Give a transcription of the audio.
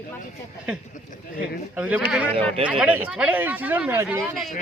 అది రేపు ఇచ్చేసాం మేము అది.